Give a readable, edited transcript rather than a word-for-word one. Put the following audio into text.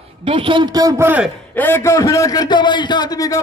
दुष्यंत के ऊपर एक घोषणा कर दो भाई इस आदमी का।